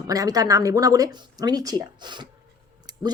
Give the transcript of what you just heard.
মানে আমি তার নাম নেবো না বলে আমি নিচ্ছি না।